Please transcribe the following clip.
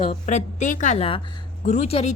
प्रत्येकाला गुरुचरित्र.